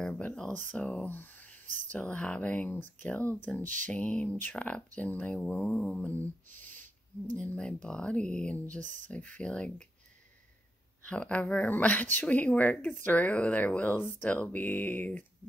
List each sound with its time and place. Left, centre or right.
0.0 s a sound: centre
0.5 s speech: left
8.6 s speech: left
11.1 s speech: left